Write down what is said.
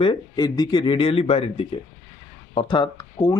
এর দিকে রেডিয়ালি বাইরের দিকে, অর্থাৎ কোন।